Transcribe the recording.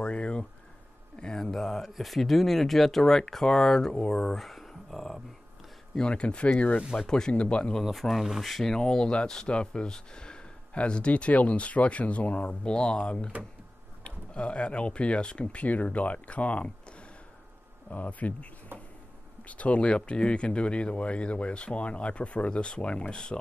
You. And if you do need a JetDirect card, or you want to configure it by pushing the buttons on the front of the machine, all of that stuff has detailed instructions on our blog at lpscomputer.com. It's totally up to you. You can do it either way. Either way is fine. I prefer this way myself.